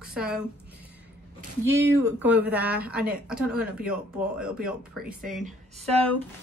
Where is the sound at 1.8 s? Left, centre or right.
Centre.